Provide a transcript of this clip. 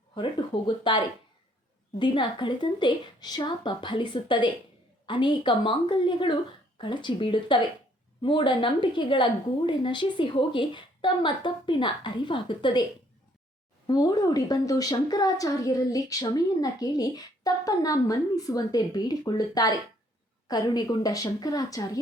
ಹೊರಟು ಹೋಗುತ್ತಾರೆ. ದಿನ ಕಳೆದಂತೆ ಶಾಪ ಫಲಿಸುತ್ತದೆ. ಅನೇಕ ಮಾಂಗಲ್ಯಗಳು ಕಳಚಿ ಬೀಳುತ್ತವೆ. ಮೂಢನಂಬಿಕೆಗಳ ಗೋಡೆ ನಶಿಸಿ ಹೋಗಿ ತಮ್ಮ ತಪ್ಪಿನ ಅರಿವಾಗುತ್ತದೆ. ಓಡೋಡಿ ಬಂದು ಶಂಕರಾಚಾರ್ಯರಲ್ಲಿ ಕ್ಷಮೆಯನ್ನ ಕೇಳಿ ತಪ್ಪನ್ನ ಮನ್ನಿಸುವಂತೆ ಬೇಡಿಕೊಳ್ಳುತ್ತಾರೆ. ಕರುಣೆಗೊಂಡ ಶಂಕರಾಚಾರ್ಯರು.